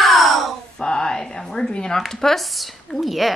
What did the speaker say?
5, and we're doing an octopus. Oh yeah.